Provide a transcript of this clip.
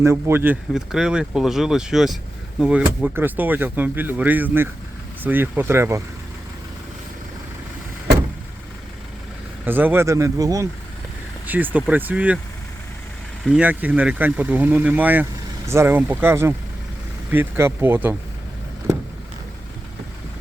Не в боді відкрили, положили щось, ну, використовують автомобіль в різних своїх потребах. Заведений двигун, чисто працює, ніяких нарікань по двигуну немає. Зараз вам покажемо під капотом.